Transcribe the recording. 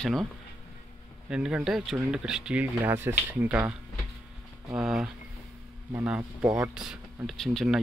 ఎందుకంటే చూడండి ఇక్కడ స్టీల్ గ్లాసెస్, ఇంకా మన పాట్స్ అంటే చిన్న చిన్న.